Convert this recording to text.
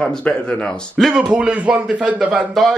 Times better than us. Liverpool lose one defender, Van Dijk.